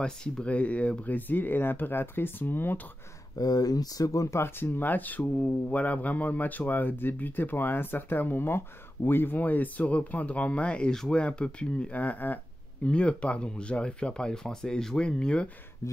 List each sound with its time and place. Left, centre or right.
0.0 s speech: centre; by 2.8 s left
4.1 s speech: left
4.6 s speech: left
10.9 s speech: centre
11.1 s speech: left
12.0 s speech: left
12.8 s speech: left